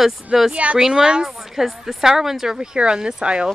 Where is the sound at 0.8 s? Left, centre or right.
Centre.